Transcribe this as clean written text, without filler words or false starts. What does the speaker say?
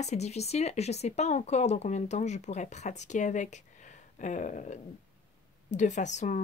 C'est difficile, je sais pas encore dans combien de temps je pourrais pratiquer avec de façon.